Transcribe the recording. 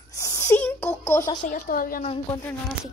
5 cosas. Ellas todavía no encuentran nada, así.